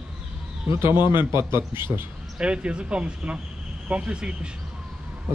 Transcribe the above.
Bunu tamamen patlatmışlar. Evet, yazık olmuş buna. Komplesi gitmiş.